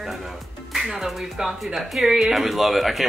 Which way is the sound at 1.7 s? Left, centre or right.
Centre.